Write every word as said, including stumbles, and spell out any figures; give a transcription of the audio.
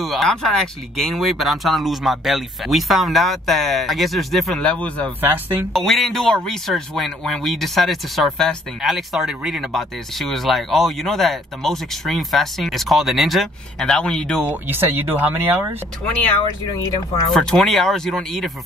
I'm trying to actually gain weight, but I'm trying to lose my belly fat. We found out that I guess there's different levels of fasting. We didn't do our research when, when we decided to start fasting. Alex started reading about this. She was like, oh, you know that the most extreme fasting is called the ninja? And that one you do, you said you do how many hours? twenty hours you don't eat in four hours. For twenty hours you don't eat it for